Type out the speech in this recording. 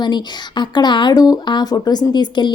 అని. అక్కడ ఆడు ఆ ఫొటోస్ని తీసుకెళ్ళి.